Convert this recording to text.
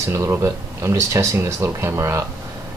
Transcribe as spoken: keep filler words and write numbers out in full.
In a little bit. I'm just testing this little camera out.